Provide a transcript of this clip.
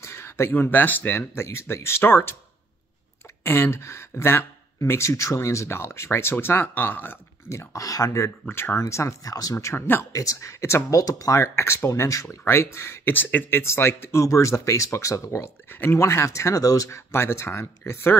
that you invest in, that you start, and that makes you trillions of dollars, right? So it's not 100 return. It's not 1,000 return. No, it's a multiplier exponentially, right? It's like the Ubers, the Facebooks of the world. And you want to have 10 of those by the time you're 30.